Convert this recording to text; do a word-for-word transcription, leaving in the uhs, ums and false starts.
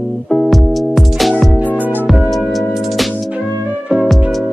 (no speech)